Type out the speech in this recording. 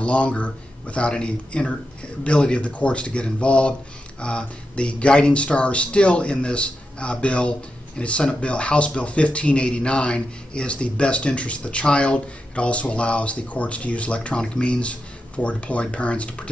Longer without any ability of the courts to get involved. The guiding star still in this bill, and it's Senate Bill, House Bill 1589, is the best interest of the child. It also allows the courts to use electronic means for deployed parents to participate.